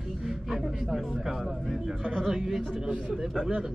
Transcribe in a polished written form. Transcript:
高田遊園地とかなんかだいぶ俺ら。